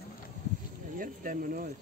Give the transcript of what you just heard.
Hjælp dem med noget.